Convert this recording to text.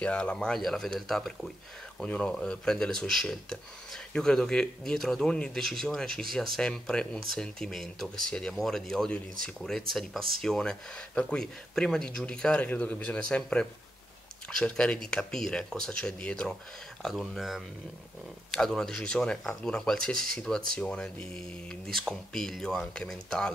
Alla maglia, alla fedeltà, per cui ognuno prende le sue scelte. Io credo che dietro ad ogni decisione ci sia sempre un sentimento, che sia di amore, di odio, di insicurezza, di passione, per cui prima di giudicare credo che bisogna sempre cercare di capire cosa c'è dietro ad una decisione, ad una qualsiasi situazione di scompiglio anche mentale.